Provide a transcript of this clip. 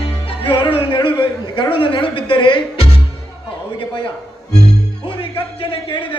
ಗರುಡನ ನೆರಳು ಬಿದ್ದರೆ ಹಾವಿಗೆ ಭಯ, ಹುಲಿ ಗರ್ಜನೆ ಕೇಳಿದರೆ.